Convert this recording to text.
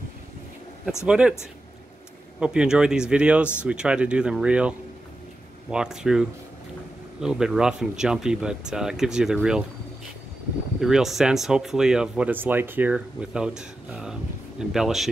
That's about it. Hope you enjoyed these videos. We try to do them real, walk through, a little bit rough and jumpy, but it gives you the real sense, hopefully, of what it's like here without embellishing.